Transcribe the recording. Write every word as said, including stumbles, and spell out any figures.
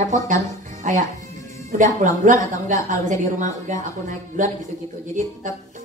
Repot kan, kayak udah pulang duluan atau enggak, kalau misalnya di rumah udah aku naik duluan gitu-gitu. Jadi tetap.